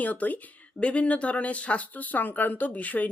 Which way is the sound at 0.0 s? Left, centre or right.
Left.